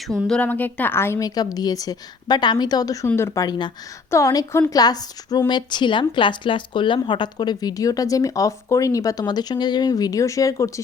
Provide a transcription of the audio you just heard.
সুন্দর আমাকে একটা আই মেকআপ দিয়েছে, বাট আমি তো অত সুন্দর পারি না। তো অনেকক্ষণ ক্লাসরুমে ছিলাম, ক্লাস করলাম। হঠাৎ করে ভিডিওটা যে আমি অফ করিনি বা তোমাদের সঙ্গে যে আমি ভিডিও শেয়ার করছি।